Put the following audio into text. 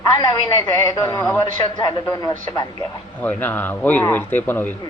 हा, नवीनच आहे, 2 वर्षच झालं, 2 वर्ष बांधल्यावर. होय ना, हां, होईल होईल, ते पण होईल.